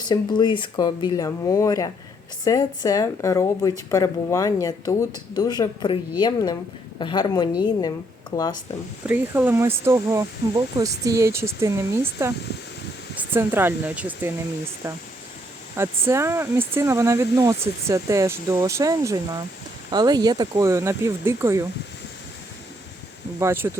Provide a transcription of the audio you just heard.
Близько біля моря. Все це робить перебування тут дуже приємним, гармонійним, класним. Приїхали ми з того боку, з тієї частини міста, з центральної частини міста. А ця місцина, вона відноситься теж до Шенджина, але є такою напівдикою. Бачу, тут.